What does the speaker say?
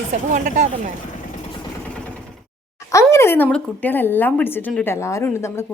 പോകണ്ടട്ടാ. അങ്ങനെ നമ്മൾ കുട്ടികളെല്ലാം പിടിച്ചിട്ടുണ്ട് കേട്ടോ. എല്ലാവരും ഉണ്ട് നമ്മുടെ.